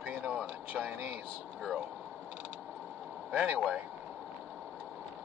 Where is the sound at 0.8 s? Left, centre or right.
Centre.